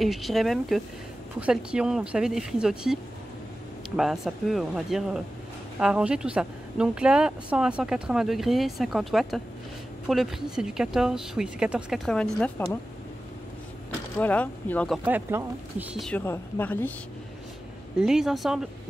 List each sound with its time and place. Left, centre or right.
0.0 s speech: centre
14.1 s speech: centre
15.0 s speech: centre
18.0 s speech: centre